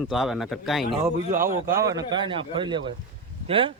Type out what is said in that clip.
તો આવે, નકર કાંઈ નહીં. હવે બીજું આવો કે આવે ને કાંઈ નહીં, આ ફરી લેવાય હે.